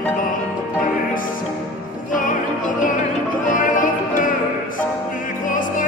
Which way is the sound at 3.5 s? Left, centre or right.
Left.